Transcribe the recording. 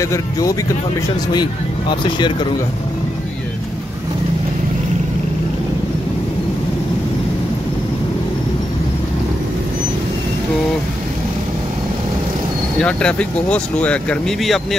अगर जो भी कंफर्मेशंस हुई आपसे शेयर करूँगा। तो यहाँ ट्रैफिक बहुत स्लो है, गर्मी भी अपने।